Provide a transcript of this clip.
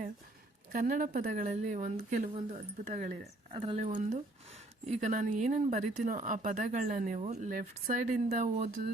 ಕನ್ನಡ ಪದಗಳಲ್ಲಿ ಕೆಲವೊಂದು ಅದ್ಭುತಗಳಿದೆ. ಅದರಲ್ಲಿ ಒಂದು, ಈಗ ನಾನು ಏನೇನು ಬರಿತೀನೋ ಆ ಪದಗಳನ್ನ ನೀವು ಲೆಫ್ಟ್ ಸೈಡಿಂದ ಓದು.